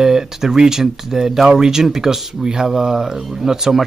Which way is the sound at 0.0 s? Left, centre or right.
Centre.